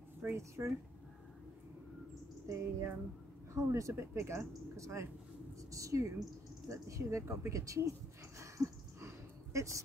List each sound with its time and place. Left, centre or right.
0.4 s speech: right
2.4 s speech: right
5.7 s a woman's voice: right
8.4 s a sound: right